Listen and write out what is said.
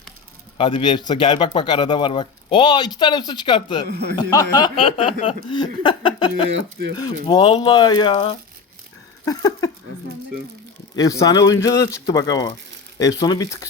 Hadi bir efsane gel, bak bak arada var bak. Oo, iki tane efsane çıkarttı. Yine yaptı yapacağım. Vallahi ya. Sen. Efsane oyuncu da çıktı bak ama. Efsane bir tık.